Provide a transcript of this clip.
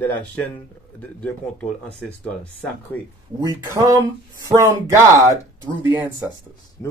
De la chaîne de contrôle ancestral sacré. We come from God through the ancestors.